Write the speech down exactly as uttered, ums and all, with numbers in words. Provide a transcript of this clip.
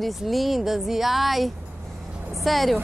Lindas e ai, sério.